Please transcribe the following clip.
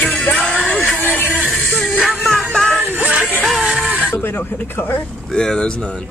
Hope I don't hit a car. Yeah, there's none.